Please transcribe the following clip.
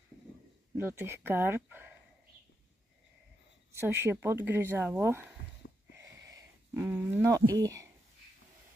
Do tych karp. Co się podgryzało. No i